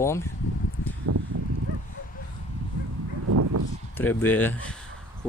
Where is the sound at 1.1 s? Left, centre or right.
Right.